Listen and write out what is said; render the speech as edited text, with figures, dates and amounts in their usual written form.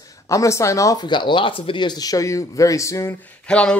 I'm going to sign off. We've got lots of videos to show you very soon. Head on over.